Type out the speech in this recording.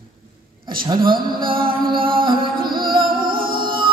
أشهد أن لا إله إلا الله.